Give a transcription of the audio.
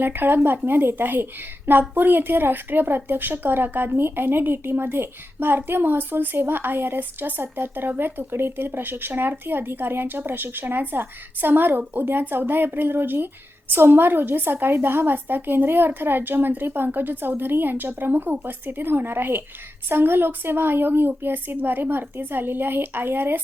ठळक बातम्या देत आहे. नागपूर येथील राष्ट्रीय प्रत्यक्ष कर अकादमी NADTमध्ये भारतीय महसूल सेवा IRSच्या 77व्या तुकडीतील प्रशिक्षणार्थी अधिकाऱ्यांच्या प्रशिक्षणाचा समारोप उद्या 14 एप्रिल रोजी सोमवार रोजी सकाळी 10 वाजता केंद्रीय अर्थ राज्यमंत्री पंकज चौधरी यांच्या प्रमुख उपस्थितीत होणार आहे. संघ लोकसेवा आयोग UPSCद्वारे भरती झालेल्या हे IRS.